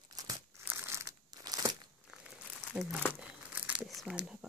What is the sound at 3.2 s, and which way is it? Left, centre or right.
Crumpling, centre.